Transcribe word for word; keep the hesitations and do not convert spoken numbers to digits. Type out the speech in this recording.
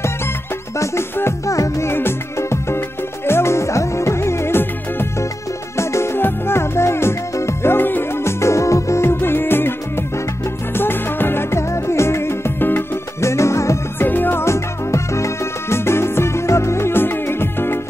بعد السقامين يا وين زهري وين، بعد السقامين يا وين مكتوبي وين، صبر على عذابي أنا معاك اليوم كي سيدي ربي.